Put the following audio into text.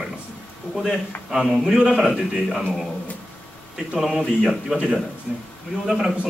あります。ここで無料だからって言って適当なものでいいやっていうわけではないですね。無料だからこそ。